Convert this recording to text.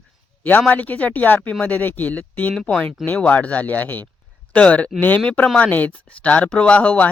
या मालिकेच्या TRPमध्ये देखील 3 पॉईंटने वाढ झाली आहे. तर नेहमीप्रमाणेच स्टार प्रवाह.